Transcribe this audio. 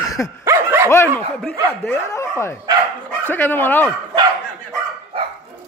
Oi, irmão, foi brincadeira, rapaz. Você quer na moral?